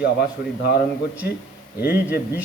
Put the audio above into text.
আবার শরীর ধারণ করছি। এই যে।